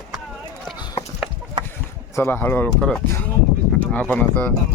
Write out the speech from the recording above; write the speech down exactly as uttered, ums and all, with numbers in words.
चला, हळूहळू करत आपण आता.